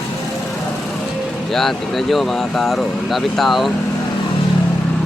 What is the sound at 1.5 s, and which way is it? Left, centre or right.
Speech, centre.